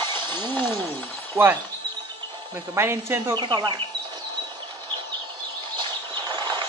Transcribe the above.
Uầy, mình phải bay lên trên thôi các bạn.